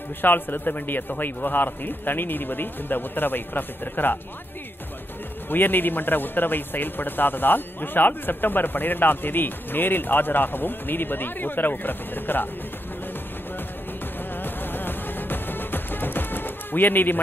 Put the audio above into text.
விஷால் செலுத்த வேண்டிய தொகை விவகாரத்தில் தனி நீதிபதி இந்த உத்தரவை பிறப்பித்திருக்கிறார். உயர்நீதிமன்ற உத்தரவை செயல்படுத்தாததால் விஷால் செப்டம்பர் 12ஆம் தேதி நேரில் ஆஜராகவும் நீதிபதி உத்தரவு பிறப்பித்திருக்கிறார். உயர்நீதிமன்ற